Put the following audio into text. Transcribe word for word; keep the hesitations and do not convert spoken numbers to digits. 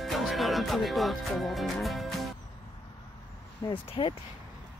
Just waiting for the door to go on now. There's Ted.